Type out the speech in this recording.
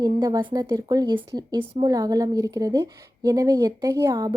இந்த வசனத்திற்குள் இஸ்முல் அகலம் இருக்கிறது. எனவே எத்தகைய ஆபத்து.